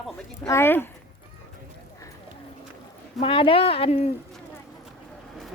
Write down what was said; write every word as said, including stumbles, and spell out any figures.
ไป มาเด้ออัน